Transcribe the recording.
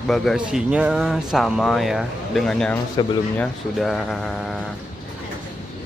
Bagasinya sama ya dengan yang sebelumnya, sudah.